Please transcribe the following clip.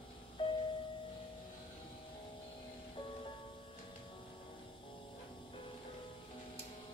(no speech)